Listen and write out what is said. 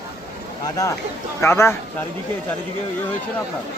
কাদা। কাদা। চারিদিকে চারিদিকে ইয়ে হয়েছে না আপনার?